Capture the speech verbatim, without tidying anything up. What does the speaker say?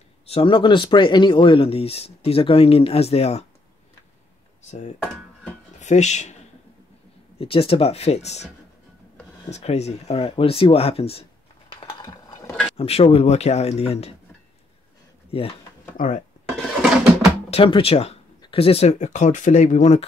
So I'm not gonna spray any oil on these. These are going in as they are. So fish, it just about fits. That's crazy. All right, we'll see what happens. I'm sure we'll work it out in the end. Yeah, all right. Temperature, 'cause it's a, a cod fillet, we wanna